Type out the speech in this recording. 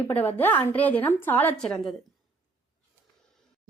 வழிபடுவது அன்றைய தினம் சாலச் சிறந்தது.